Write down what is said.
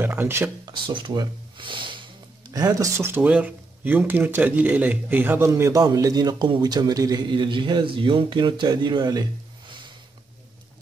عن شق ال software. هذا ال software يمكن التعديل إليه، أي هذا النظام الذي نقوم بتمريره إلى الجهاز يمكن التعديل عليه.